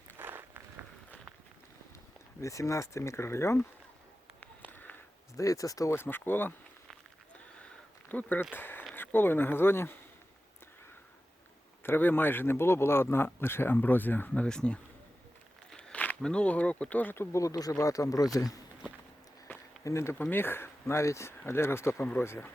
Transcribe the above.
18 мікрорайон. Здається, 108 школа. Тут перед школою на газоні трави майже не було, була одна лише амброзія навесні. Минулого року теж тут було дуже багато амброзії. І не допоміг навіть Алергостоп амброзія.